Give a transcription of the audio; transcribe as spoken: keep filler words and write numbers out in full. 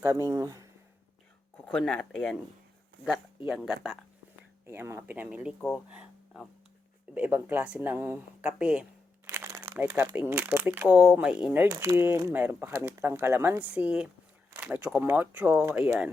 Kaming coconut, ayan, gat, yan gata. Ayan mga pinamili ko. Uh, iba-ibang klase ng kape. May kapeng Kopiko, may Energen, mayroon pa kami tang kalamansi, may chocomocho, ayan.